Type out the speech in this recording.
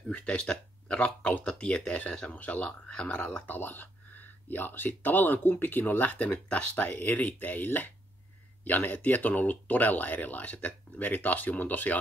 Yhteistä rakkautta tieteeseen semmoisella hämärällä tavalla. Ja sitten tavallaan kumpikin on lähtenyt tästä eri teille, ja ne tiet on ollut todella erilaiset. Et Veritasium on tosiaan